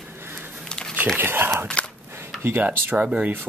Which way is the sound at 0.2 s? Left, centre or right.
Right.